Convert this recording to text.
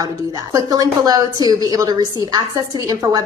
To do that. Click the link below to be able to receive access to the InfoWeb